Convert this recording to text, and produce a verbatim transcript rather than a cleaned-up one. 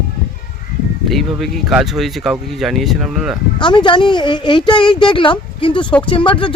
তো এইভাবে কি কাজ হয়েছে, কাউকে কি জানিয়েছেন আপনারা? আমি জানি, এ- এইটা এই দেখলাম, কিন্তু শোক চেম্বারটা।